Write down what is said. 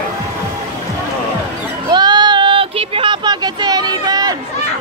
Whoa! Keep your Hot Pockets in, Ethan!